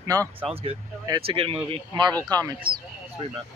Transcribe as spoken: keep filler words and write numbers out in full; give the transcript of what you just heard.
No? Sounds good. It's a good movie. Marvel Comics. Sweet, man.